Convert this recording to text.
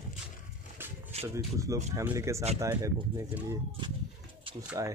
सभी कुछ लोग फैमिली के साथ आए हैं घूमने के लिए, कुछ आए।